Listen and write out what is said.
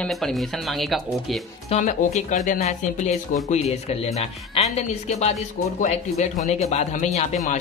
हमें परमिशन मांगेगा ओके, तो हमें ओके कर देना है। सिंपली इस कोड को इरेज कर लेना है। एंड then इसके बाद इस कोड को एक्टिवेट होने के बाद हमें यहाँ पे।